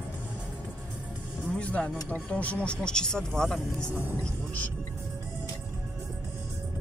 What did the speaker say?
Ну, не знаю, ну, там тоже, может, часа два, там, я не знаю, может, больше.